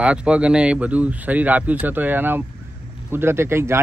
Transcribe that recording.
હાથ પગ અને એ બધું શરીર આપ્યું છે તો એના કુદરતે કંઈક જાણી.